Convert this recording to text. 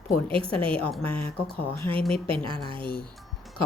ผลเอ็กซเรย์ออกมาก็ขอให้ไม่เป็นอะไร